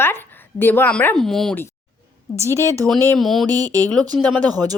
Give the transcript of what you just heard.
আর দেবো আমরা মৌরি, জিরে, ধনে, মৌরি, এগুলো কিন্তু আমাদের হজম।